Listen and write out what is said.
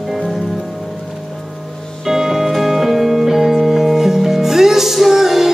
This.